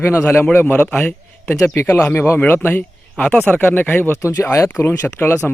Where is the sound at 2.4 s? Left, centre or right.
Left.